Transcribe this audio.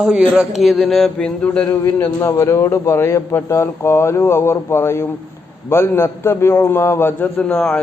ഇറക്കിയതിനെ പിന്തുടരുവിൻ എന്നവരോട് പറയപ്പെട്ടാൽ ഖാലു അവർ പറയും, ബൽ നത്തബിഉ മാ വജദ്നാ.